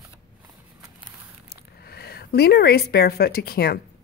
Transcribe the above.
Lena raced barefoot to camp.